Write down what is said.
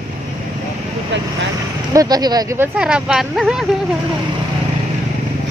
Buat pagi-pagi. Buat pagi-pagi, buat sarapan.